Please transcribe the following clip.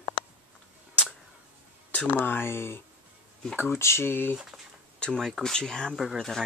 To my Gucci hamburger that I